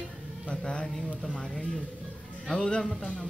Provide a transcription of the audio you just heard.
पता नहीं, वो तो मार रही है उसको। अब उधर मत आना।